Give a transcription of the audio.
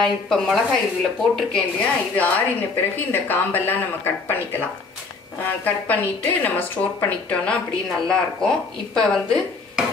இப்போ மிளகாய் இதில் போட்டிருக்கேன் இல்லையா, இது ஆறின பிறகு இந்த காம்பெல்லாம் நம்ம கட் பண்ணிக்கலாம். கட் பண்ணிவிட்டு நம்ம ஸ்டோர் பண்ணிக்கிட்டோன்னா அப்படி நல்லாயிருக்கும். இப்போ வந்து